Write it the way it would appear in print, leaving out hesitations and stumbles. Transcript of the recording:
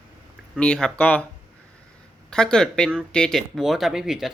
นี่ครับก็ ถ้าเกิดเป็น J7 Pro จะไม่ผิดจะ